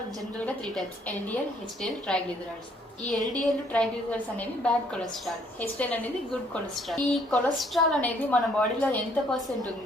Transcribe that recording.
జనరల్గా 3 types: LDL, HDL, triglycerides. ఈ LDL, triglycerides అనేవి bad cholesterol, HDL అనేది గుడ్ కొలెస్ట్రాల్. ఈ కొలెస్ట్రాల్ అనేది మన బాడీలో ఎంత పర్సెంట్ ఉంది?